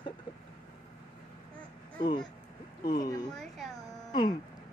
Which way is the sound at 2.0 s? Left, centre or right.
Centre.